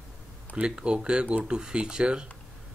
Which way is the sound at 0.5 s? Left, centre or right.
Centre.